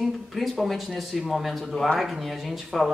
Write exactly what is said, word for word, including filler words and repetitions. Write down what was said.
Principalmente nesse momento do Agni, a gente falando.